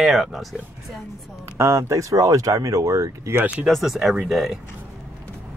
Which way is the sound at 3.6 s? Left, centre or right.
Centre.